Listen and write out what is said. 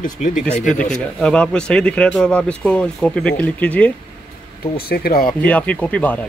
Display दिखाई देगा। अब आपको सही दिख रहा है तो अब आप इसको कॉपी पे क्लिक कीजिए, तो उससे फिर ये आपकी कॉपी बाहर आ।